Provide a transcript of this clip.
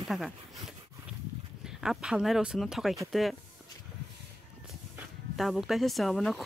Thangkha. A phalnai rok chwngno thokai khe te. Tabuk taisa chwng obono.